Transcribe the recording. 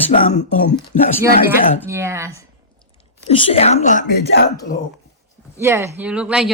My mum, that's my Your dad. Dad. Yes. You see, I'm like my dad, look. Yeah, you look like.